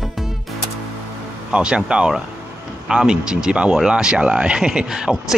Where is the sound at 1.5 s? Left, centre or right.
Centre.